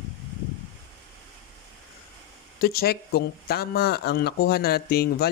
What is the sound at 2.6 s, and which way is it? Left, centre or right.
Speech, left.